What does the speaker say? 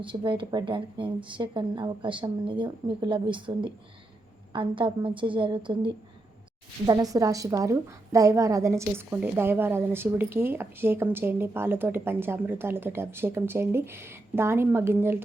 నుంచి బయటపడడానికి నేను సెకండ్ అవకాశం అనేది మీకు లభిస్తుంది. అంతా మంచి జరుగుతుంది. ధనుసు రాశి వారు దైవారాధన చేసుకోండి. దైవారాధన శివుడికి అభిషేకం చేయండి. పాలతోటి పంచామృతాలతోటి అభిషేకం చేయండి. దానిమ్మ గింజలతో.